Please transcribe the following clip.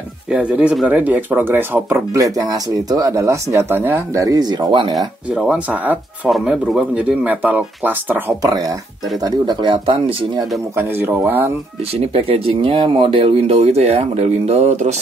Ya, jadi sebenarnya di X Progrise Hopper Blade yang asli itu adalah senjatanya dari Zero One ya. Zero One saat formnya berubah menjadi Metal Cluster Hopper ya. Dari tadi udah kelihatan di sini ada mukanya Zero One. Di sini packagingnya model window gitu ya, model window. Terus